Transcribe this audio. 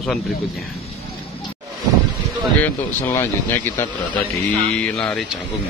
Berikutnya. Oke, untuk selanjutnya kita berada di Lare Jangkung.